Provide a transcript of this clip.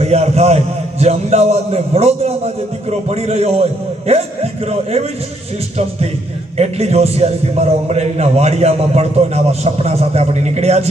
તૈયાર થાય. જે અમદાવાદ ને વડોદરામાં જે દીકરો ભણી રહ્યો હોય, એ જ દીકરો એવી જ સિસ્ટમથી, એટલી જ હોશિયારીથી મારો અમરેલીના વાડિયામાં ભણતો હોય ને આવા સપના સાથે આપણે નીકળ્યા છીએ.